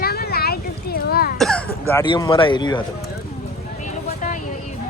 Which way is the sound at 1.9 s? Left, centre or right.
Centre.